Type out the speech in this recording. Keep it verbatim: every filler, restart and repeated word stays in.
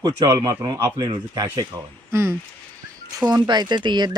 వచ్చే వాళ్ళు మాత్రం ఆఫ్లైన్ వచ్చి క్యాషే కావాలి. ఫోన్ పే అయితే తీయద్దు.